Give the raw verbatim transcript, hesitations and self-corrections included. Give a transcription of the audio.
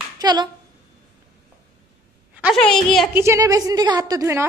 চলো আসো, এগিয়ে কিচেনের বেসিন থেকে হাতটা ধুয়ে নাও।